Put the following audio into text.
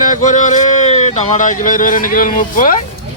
టమాటా kilo 22 కిలోలు 30.